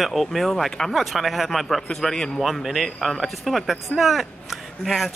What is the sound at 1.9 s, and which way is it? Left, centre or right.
A man's voice, centre.